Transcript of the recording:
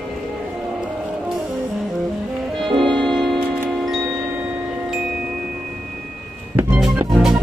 (no speech)